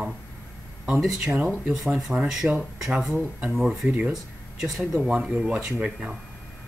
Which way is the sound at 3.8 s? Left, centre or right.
Centre.